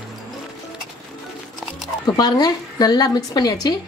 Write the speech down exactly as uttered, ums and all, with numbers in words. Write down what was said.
இப்போ பாருங்கள், நல்லா மிக்ஸ் பண்ணியாச்சு.